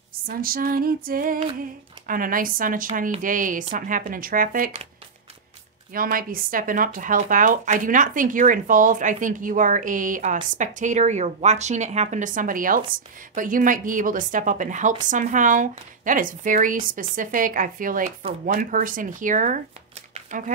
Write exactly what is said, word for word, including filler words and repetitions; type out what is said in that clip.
Sunshiny day. On a nice sunshiny day, something happened in traffic. Y'all might be stepping up to help out. I do not think you're involved. I think you are a uh, spectator. You're watching it happen to somebody else, but you might be able to step up and help somehow. That is very specific, I feel like, for one person here. Okay.